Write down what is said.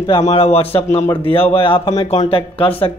पे हमारा WhatsApp number दिया हुआ है, आप हमें कांटेक्ट कर सकते।